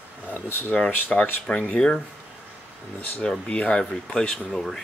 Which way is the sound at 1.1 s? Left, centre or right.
Left.